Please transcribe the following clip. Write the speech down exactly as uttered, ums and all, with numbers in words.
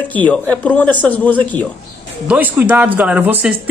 Aqui, ó, é por uma dessas duas aqui, ó. Dois cuidados, galera, vocês